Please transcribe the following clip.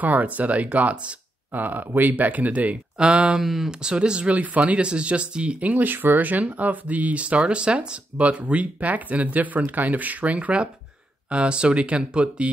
Cards that I got way back in the day. So this is really funny. This is just the English version of the starter set, but repacked in a different kind of shrink wrap, so they can put the